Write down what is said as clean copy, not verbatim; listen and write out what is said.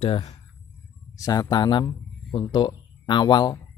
Sudah saya tanam untuk awal.